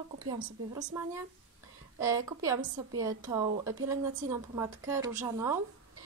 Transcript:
Kupiłam sobie w Rossmannie. Kupiłam sobie tą pielęgnacyjną pomadkę różaną.